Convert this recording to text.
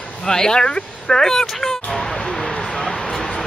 5.